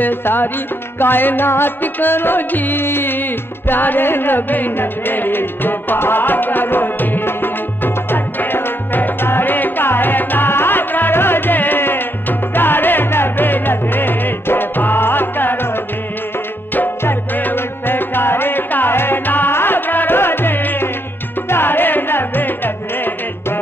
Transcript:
सारी कायनात करो जी, प्यारे नबी नजरे इल्तिफात करो जी। सारी कायनात करो जी, प्यारे नबी नजरे इल्तिफात करो जी। सदके उन पे सारी कायनात करो जी, प्यारे नबी नजरे।